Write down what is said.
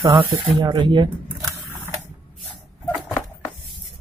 कहाँ कितनी आ रही है।